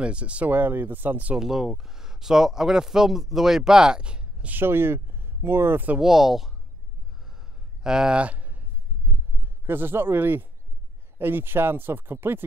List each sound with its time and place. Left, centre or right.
0.0 s speech: right
0.5 s speech: right
1.4 s speech: centre
4.5 s speech: right
5.9 s speech: centre
7.8 s speech: centre
8.2 s a sound: right
9.4 s a man's voice: right